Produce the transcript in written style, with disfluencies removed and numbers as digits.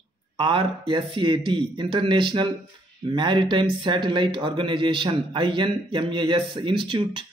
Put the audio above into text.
IMARSAT International Maritime Satellite Organisation INMAS Institute.